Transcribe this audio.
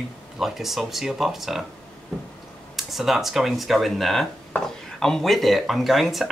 Like a saltier butter. So that's going to go in there. And with it, I'm going to